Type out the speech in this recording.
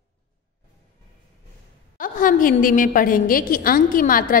अब हम हिंदी में पढ़ेंगे कि अंग की मात्रा।